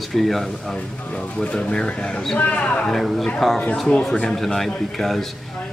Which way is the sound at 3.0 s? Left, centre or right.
Centre.